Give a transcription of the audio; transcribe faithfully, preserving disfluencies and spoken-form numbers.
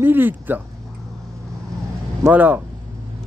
Milite. Voilà.